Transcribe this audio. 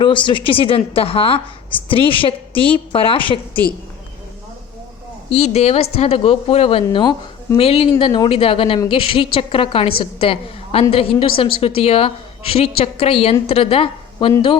ಸೃಷ್ಟಿಸಿದಂತಹ ಸ್ತ್ರೀ ಶಕ್ತಿ ಪರಾಶಕ್ತಿ. ಈ ದೇವಸ್ಥಾನದ ಗೋಪುರವನ್ನು ಮೇಲಿನಿಂದ ನೋಡಿದಾಗ ನಮಗೆ ಶ್ರೀಚಕ್ರ ಕಾಣಿಸುತ್ತೆ. ಅಂದರೆ ಹಿಂದೂ ಸಂಸ್ಕೃತಿಯ ಶ್ರೀಚಕ್ರ ಯಂತ್ರದ ಒಂದು.